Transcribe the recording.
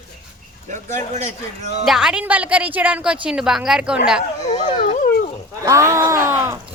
డాడీని పలకరించడానికి వచ్చిండు బంగారు కొండ.